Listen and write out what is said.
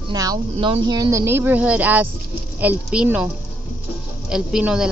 Now known here in the neighborhood as El Pino. El Pino de